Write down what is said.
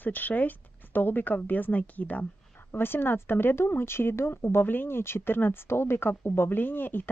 6 столбиков без накида. В 18 ряду мы чередуем убавление 14 столбиков убавления и